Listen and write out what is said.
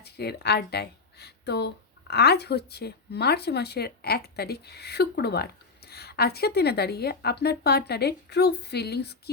আজকের আড্ডায়। তো আজ হচ্ছে মার্চ মাসের 1 তারিখ, শুক্রবার। আজকের দিনে দাঁড়িয়ে আপনার পার্টনারের ট্রু ফিলিংস কি?